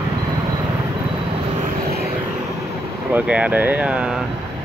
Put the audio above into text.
Bờ kè để.